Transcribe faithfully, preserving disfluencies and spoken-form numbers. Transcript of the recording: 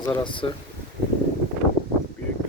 Manzarası büyük.